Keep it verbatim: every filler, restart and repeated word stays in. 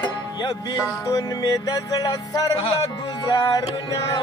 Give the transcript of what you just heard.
یا بیلتون مې د زړه سر له ګزارونه.